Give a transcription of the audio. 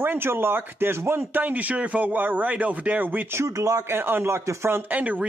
Differential lock, there's one tiny servo right over there which should lock and unlock the front and the rear.